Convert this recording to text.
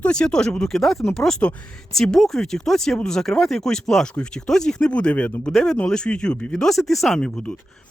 Тіктоці я теж буду кидати, ну просто ці букви в Тіктоці я буду закривати якоюсь плашкою. В Тіктоці їх не буде видно, буде видно лише в Ютубі. Відоси ті самі будуть.